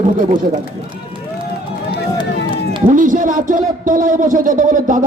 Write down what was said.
ঢুকে বসে থাকবে। পুলিশের আঁচলের তলায় বসে যতগুলো দাদা।